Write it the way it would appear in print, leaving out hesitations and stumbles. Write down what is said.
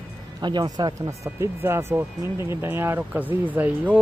Nagyon szeretem ezt a pizzázót, mindig ide járok, az ízei jó.